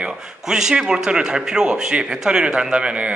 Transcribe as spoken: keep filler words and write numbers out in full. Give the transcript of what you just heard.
굳이 십이 볼트를 달 필요가 없이 배터리를 단다면은.